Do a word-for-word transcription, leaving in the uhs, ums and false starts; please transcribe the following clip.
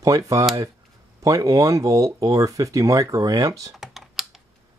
point five, point one volt or fifty microamps.